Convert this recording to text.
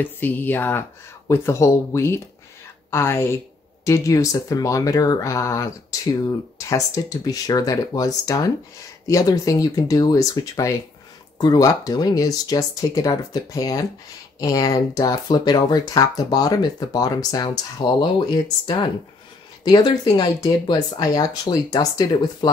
With the whole wheat. I did use a thermometer to test it to be sure that it was done. The other thing you can do is, which I grew up doing, is just take it out of the pan and flip it over, tap the bottom. If the bottom sounds hollow, it's done. The other thing I did was I actually dusted it with flour.